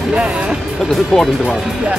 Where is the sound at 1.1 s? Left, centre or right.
Centre.